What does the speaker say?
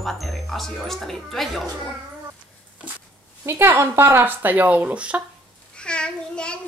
Eri asioista liittyen jouluun. Mikä on parasta joulussa? Haaminen.